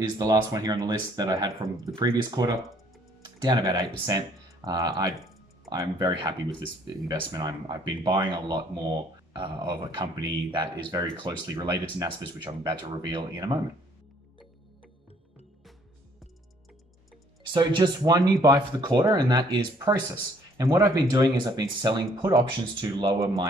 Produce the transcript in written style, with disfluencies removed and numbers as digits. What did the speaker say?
Is the last one here on the list that I had from the previous quarter, down about 8%. I'm very happy with this investment. I've been buying a lot more of a company that is very closely related to Naspers, which I'm about to reveal in a moment. So just one new buy for the quarter, and that is Prosus. And what I've been doing is I've been selling put options to lower my